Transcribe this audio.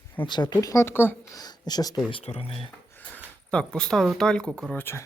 Оце тут латка і ще з тої сторони є. Так, поставив тальку, коротше.